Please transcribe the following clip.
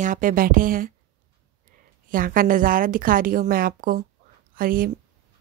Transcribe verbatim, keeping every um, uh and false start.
यहाँ पे बैठे हैं। यहाँ का नज़ारा दिखा रही हूँ मैं आपको। और ये।